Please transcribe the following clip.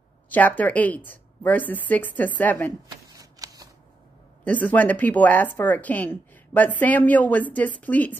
Chapter 8, verses 6 to 7. This is when the people asked for a king. But Samuel was displeased.